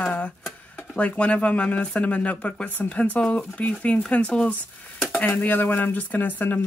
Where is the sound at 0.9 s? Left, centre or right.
Left.